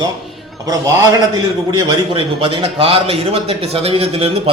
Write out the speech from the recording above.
அப்புறம் வாகனத்தில் இருக்கக்கூடிய வரி குறைப்பு பார்த்தீங்கன்னா காரில் 28%